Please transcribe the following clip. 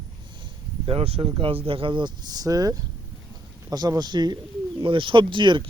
ঢেঁড়সের গাছ দেখা যাচ্ছে, পাশাপাশি মানে সবজি আর কি।